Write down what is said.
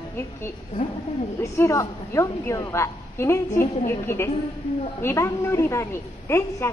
行き、後ろ4両は姫路行きです。2番乗り場に電車。